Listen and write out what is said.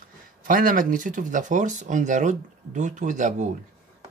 Find the magnitude of the force on the rod due to the ball.